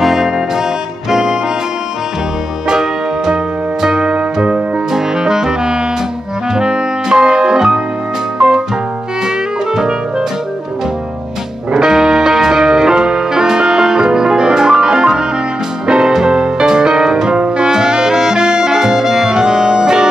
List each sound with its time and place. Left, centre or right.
0.0 s music: centre
1.1 s music: right
2.7 s music: right
9.8 s music: right
11.7 s music: right